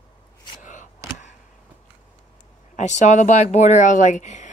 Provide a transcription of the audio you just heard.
I saw the black border. I was like,